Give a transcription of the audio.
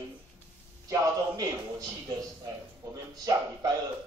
加州灭火器的，我们下个礼拜二。